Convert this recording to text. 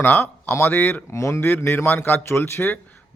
না, আমাদের মন্দির নির্মাণ কাজ চলছে।